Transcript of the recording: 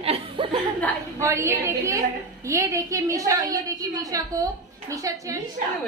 और ये देखिए मीशा, ये देखिए मीशा को, मीशा चैन।